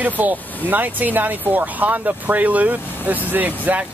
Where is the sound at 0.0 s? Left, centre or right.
Right.